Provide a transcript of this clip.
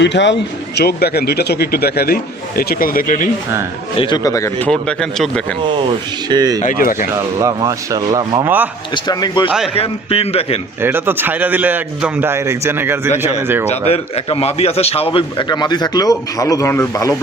চুইঠাল চোখ দেখেন, দুইটা চোখ একটু দেখা দিই। এই চোখটা তো দেখলেনই। হ্যাঁ। এই চোখটা দেখেন, ঠোঁট দেখেন, চোখ দেখেন। ও সেই। এই যে দেখেন। মাশাআল্লাহ মাশাআল্লাহ মামা। স্ট্যান্ডিং পজিশন দেখেন, প্রিন্ট দেখেন। এটা তো ছাইরা দিলে একদম ডাইরেক্ট জেনেকার জিনিস দেখেন, যাবে। যাদের একটা মাদি আছে, স্বাভাবিক একটা মাদি থাকলেও ভালো ধরনের ভালো।